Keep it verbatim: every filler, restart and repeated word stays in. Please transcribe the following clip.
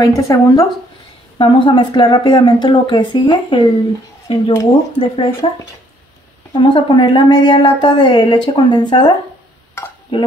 veinte segundos. Vamos a mezclar rápidamente lo que sigue, el, el yogur de fresa. Vamos a poner la media lata de leche condensada. Yo le